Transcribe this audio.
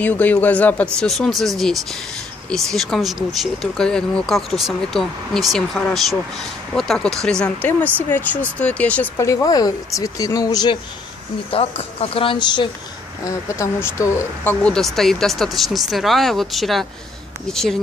Юго-юго-запад, все солнце здесь. И слишком жгучее. Только, я думаю, кактусам и то не всем хорошо. Вот так вот хризантема себя чувствует. Я сейчас поливаю цветы, но уже не так, как раньше, потому что погода стоит достаточно сырая. Вот вчера вечерний.